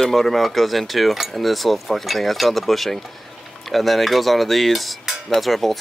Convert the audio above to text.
The motor mount goes into, and this little fucking thing, I found the bushing, and then it goes onto these, and that's where it bolts.